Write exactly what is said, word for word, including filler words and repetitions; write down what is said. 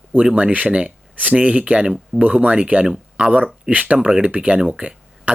ഒരു മനുഷ്യനെ സ്നേഹിക്കാനും ബഹുമാനിക്കാനും അവർ ഇഷ്ടം പ്രകടിപ്പിക്കാനുമൊക്കെ.